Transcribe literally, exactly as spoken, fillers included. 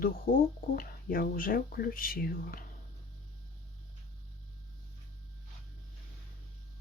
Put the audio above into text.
Духовку я вже включила.